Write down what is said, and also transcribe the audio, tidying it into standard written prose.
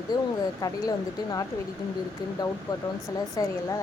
உங்கள் கடையில் வந்துட்டு நாட்டு வெடிகுண்டு இருக்குன்னு டவுட் படுறோம்னு சொல்ல, சரி எல்லாம்.